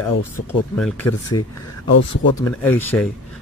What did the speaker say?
أو السقوط من الكرسي أو السقوط من أي شيء.